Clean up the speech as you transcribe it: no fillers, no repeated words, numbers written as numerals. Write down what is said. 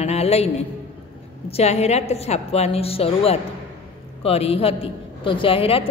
નાણાં લઈને જાહેરાત છાપવાની શરૂઆત કરી હતી. તો જાહેરાત.